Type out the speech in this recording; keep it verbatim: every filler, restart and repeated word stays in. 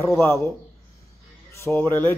Rodado sobre el hecho.